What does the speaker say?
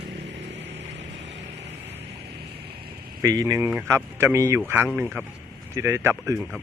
ปีหนึ่งครับจะมีอยู่ครั้งหนึ่งครับ ที่ได้จับอึ่งครับ